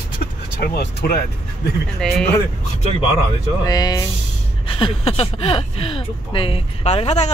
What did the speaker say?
잘못 와서 돌아야 돼. 내비 네. 중간에 갑자기 말을 안 했잖아. 네. 좀 네. 말을 하다가.